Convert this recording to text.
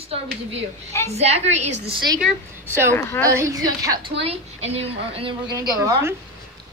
Start with the view. Zachary is the seeker, so he's gonna count 20, and then we're gonna go. All right.